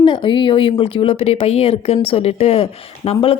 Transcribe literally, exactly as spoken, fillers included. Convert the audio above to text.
ஐயோ, இவங்களுக்கு இவ்வளோ பெரிய பையன் இருக்குன்னு சொல்லிட்டு நம்மளுக்கு.